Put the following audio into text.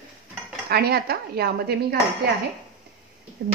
आणि आता यामध्ये मी घालते आहे.